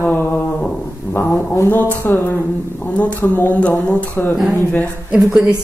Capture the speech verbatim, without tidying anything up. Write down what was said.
Euh, en, en autre, en autre monde, en autre Ouais. univers. Et vous connaissiez